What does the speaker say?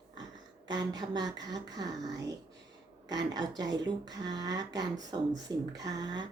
การทำมาค้าขาย การเอาใจลูกค้า การส่งสินค้า